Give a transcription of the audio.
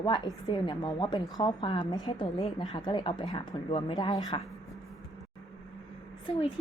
ว่า Excel เนี่ยมองว่าเป็นข้อความไม่ใช่ตัวเลขนะคะ ก็เลยเอาไปหาผลรวมไม่ได้ค่ะ ซึ่งวิธี